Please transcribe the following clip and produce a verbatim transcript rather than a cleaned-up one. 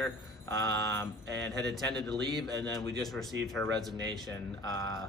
Um, and had intended to leave, and then we just received her resignation uh,